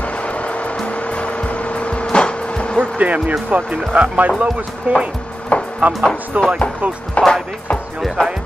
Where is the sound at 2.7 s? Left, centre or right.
Right.